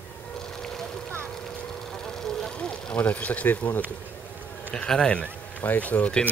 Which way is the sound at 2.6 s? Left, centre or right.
Centre.